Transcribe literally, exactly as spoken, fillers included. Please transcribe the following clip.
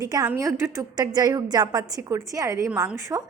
এদিকে আমিও একটু টুকটাক যাই হোক যা পাচ্ছি করছি। আর এদিকে মাংস।